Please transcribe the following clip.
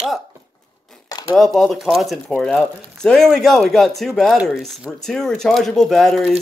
Well, all the content poured out. So here we go. We got two batteries, two rechargeable batteries.